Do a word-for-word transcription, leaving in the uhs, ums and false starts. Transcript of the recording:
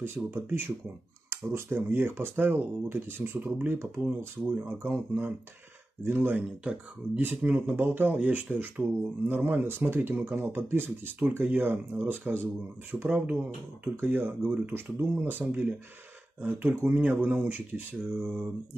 Спасибо подписчику Рустему. Я их поставил, вот эти семьсот рублей, пополнил свой аккаунт на Винлайне. Так, десять минут наболтал. Я считаю, что нормально. Смотрите мой канал, подписывайтесь. Только я рассказываю всю правду, только я говорю то, что думаю на самом деле. Только у меня вы научитесь.